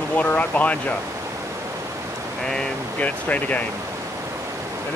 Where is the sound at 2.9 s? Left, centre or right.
Centre.